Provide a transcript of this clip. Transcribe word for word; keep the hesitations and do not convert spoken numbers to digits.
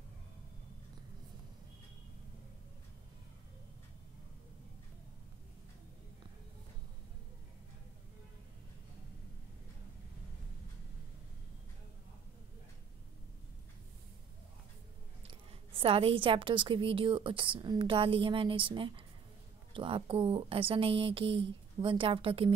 सारे ही चैप्टर्स की वीडियो डाली है मैंने इसमें, तो आपको ऐसा नहीं है कि वन चैप्टर की।